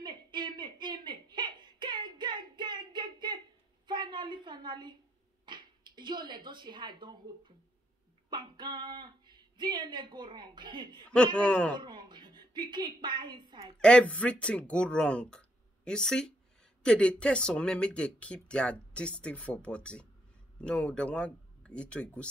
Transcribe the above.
Amen, amen, amen. Hey, ke, ge, ge, ge, ge. Finally, finally, Yul Edochie eye don open. Gbangan. DNA go wrong. Marriage go wrong. Pikin kpai inside. Everything go wrong. You see, they dey tell some men make they keep their this thing for body. No, they want it to go.